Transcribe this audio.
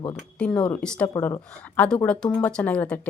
ತಿನ್ನೋರು ಇಷ್ಟಪಡೋರು, ಅದು ಕೂಡ ತುಂಬ ಚೆನ್ನಾಗಿರುತ್ತೆ.